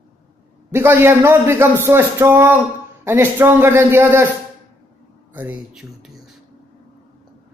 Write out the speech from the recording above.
Because you have not become so strong and stronger than the others. Arey chutiyas.